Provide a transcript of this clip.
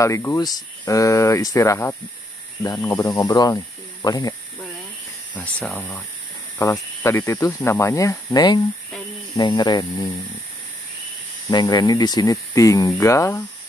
Sekaligus istirahat dan ngobrol-ngobrol nih. Iya. Boleh nggak? Boleh. Masya Allah. Kalau tadi itu namanya Neng Reni. Neng Reni. Neng Reni di sini tinggal.